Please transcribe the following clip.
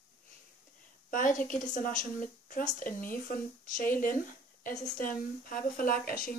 Weiter geht es dann auch schon mit Trust in Me von Jaylin. Es ist im Piper Verlag erschienen.